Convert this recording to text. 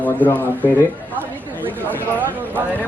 வந்துருவாங்க அம்பேரு.